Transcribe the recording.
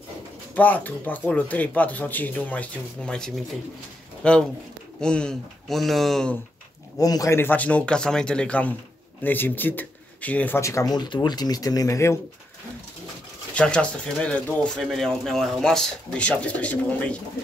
4 pe acolo, 3, 4 sau 5, nu mai știu, nu mai țin minte. Un omul care ne face nou clasamentele cam nesimțit și ne face cam mult, ultimii suntem noi mereu. Și această femele, două femele mi-au mai rămas, de 17 porumbei.